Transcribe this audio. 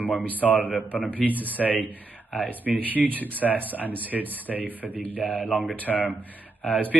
When we started it, but I'm pleased to say it's been a huge success and it's here to stay for the longer term. It's been